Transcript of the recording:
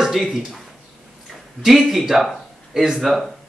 Is d theta? D theta is the